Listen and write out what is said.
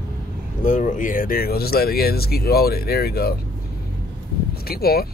Little, yeah, there you go. Just let it, yeah, just keep hold it. There you go. Just keep going.